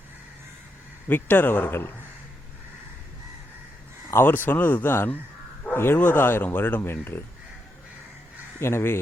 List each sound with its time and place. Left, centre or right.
1.0 s speech: left
4.1 s speech: left
8.5 s speech: left